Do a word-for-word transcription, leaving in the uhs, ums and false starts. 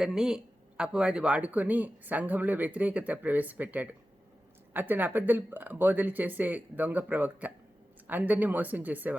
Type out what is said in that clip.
అతన్ని అపవాది వాడుకొని సంఘంలో వ్యతిరేకత ప్రవేశపెట్టాడు. అతను అబద్ధ బోధలు చేసే దొంగ ప్రవక్త, అందరినీ మోసం చేసేవాడు.